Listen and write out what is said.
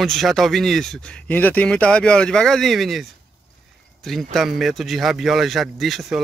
Onde já tá o Vinícius. E ainda tem muita rabiola. Devagarzinho, Vinícius. 30 metros de rabiola. Já deixa seu